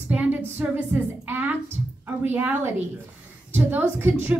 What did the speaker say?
Expanded Services Act a reality. To those contributors.